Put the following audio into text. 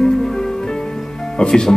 Office.